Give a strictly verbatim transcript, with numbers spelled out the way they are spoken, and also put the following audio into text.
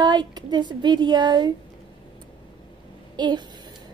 Like this video if.